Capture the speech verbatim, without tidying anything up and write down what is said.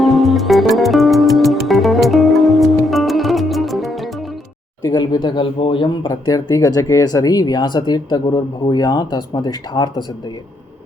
கல்பிதகல்போயம் பிரத்யர்த்தி Gajakesari வியாசதீர்த்த குருர்பூயா தஸ்மதிஷ்டார்த்த சித்தையே.